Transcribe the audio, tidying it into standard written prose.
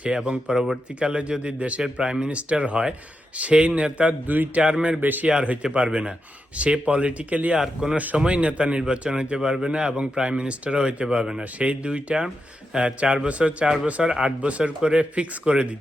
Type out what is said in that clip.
এবং পরবর্তীকালে যদি দেশের প্রাইম মিনিস্টার হয়, সেই নেতা দুই টার্মের বেশি আর হইতে পারবে না। সে পলিটিক্যালি আর কোনো সময় নেতা নির্বাচন হইতে পারবে না এবং প্রাইম মিনিস্টারও হইতে পারবে না। সেই দুই টার্ম 4 বছর 4 বছর 8 বছর করে ফিক্স করে দিতে।